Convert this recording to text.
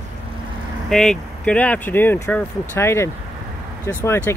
Hey, good afternoon. Trevor from Tydan. Just want to take